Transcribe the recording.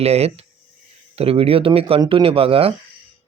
आहेत. तर व्हिडिओ तुम्ही कंटिन्यू बघा.